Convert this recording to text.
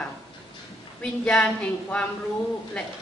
วิญญาณแห่งความรู้และ